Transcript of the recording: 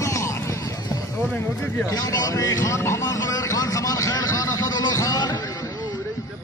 क्या बात है, खान मोहम्मद जुबैर खान समान खैर खान असदुल्ला खान।